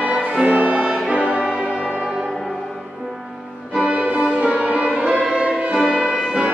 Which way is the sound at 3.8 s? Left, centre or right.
Right.